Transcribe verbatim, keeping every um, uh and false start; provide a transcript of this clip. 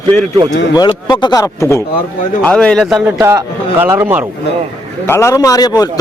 പേരിട്ട് വളർത്തിക്കോ. വെളുപ്പൊക്കെ കറുപ്പുക്കും. ആ വെയിലത്തണ്ടിട്ട കളറ് മാറും. കളറ് മാറിയ.